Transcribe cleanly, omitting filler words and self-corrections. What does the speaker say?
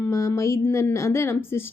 ಮೈದ್ನನ್ನ, ಅಂದರೆ ನಮ್ಮ.